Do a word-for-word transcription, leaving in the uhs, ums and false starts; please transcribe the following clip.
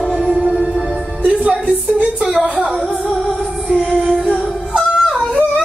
It's like he's singing to your heart.